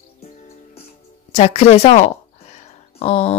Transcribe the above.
자, 그래서